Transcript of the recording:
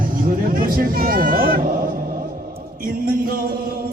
이번에 보실 곡 있는 거.